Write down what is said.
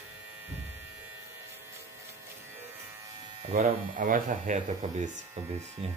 Agora abaixa reto a cabeça, cabecinha.